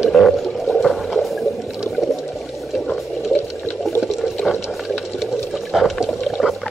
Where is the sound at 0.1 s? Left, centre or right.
Centre.